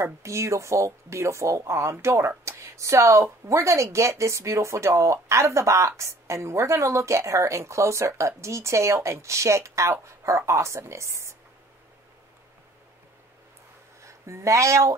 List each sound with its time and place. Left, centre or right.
0.0 s speech: right
14.0 s speech: right